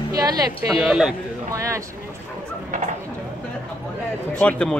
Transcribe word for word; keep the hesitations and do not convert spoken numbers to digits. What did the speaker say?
Dialecte. Dialecte, da. Maiașe, nu știu cum se numesc nici. Sunt foarte multe.